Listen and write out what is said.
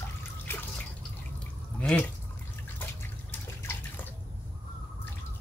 นี่